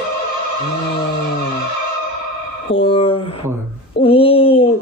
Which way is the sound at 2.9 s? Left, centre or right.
Centre.